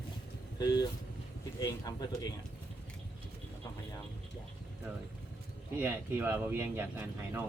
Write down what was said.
คือคิดเองทำเพื่อตัวเองอ่ะ เราต้องพยายาม ໂດຍ ນີ້ແຫຼະທີ່ວ່າບ່າວວຽງຢາກໃຫ້ນ້ອງ